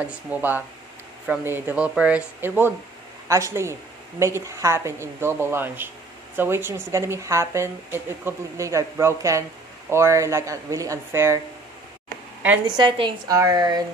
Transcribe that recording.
Legends MOBA from the developers, it will actually make it happen in global launch. So which is gonna be happen, it completely like broken or like really unfair. And the settings are